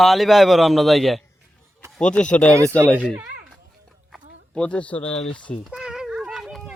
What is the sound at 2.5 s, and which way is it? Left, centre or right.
Speech, right.